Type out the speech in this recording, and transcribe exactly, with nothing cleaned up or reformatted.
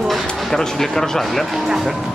Короче, для коржа, для... Да.